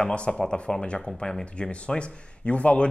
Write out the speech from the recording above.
A nossa plataforma de acompanhamento de emissões, e o valor